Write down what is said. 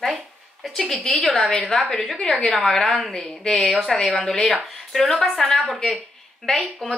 ¿Veis? Es chiquitillo, la verdad, pero yo creía que era más grande, o sea, de bandolera. Pero no pasa nada porque, ¿veis? Como